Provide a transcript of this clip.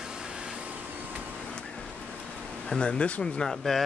And then this one's not bad.